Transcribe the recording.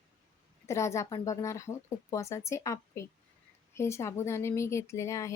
तर आज आपण बघणार आहोत उपवासाचे आप्पे. हे साबुदाणे मी घेतलेले आहे.